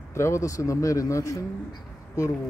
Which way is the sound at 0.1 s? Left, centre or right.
Left.